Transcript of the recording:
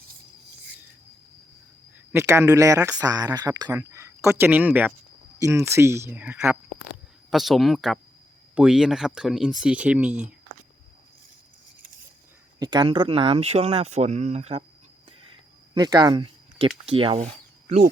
ในการดูแลรักษานะครับทุกคนก็จะเน้นแบบอินทรีย์นะครับ ผสมกับ ปุ๋ยนะครับทุกคนอินทรีย์เคมี ในการรดน้ำช่วงหน้าฝนนะครับ ในการเก็บเกี่ยวลูก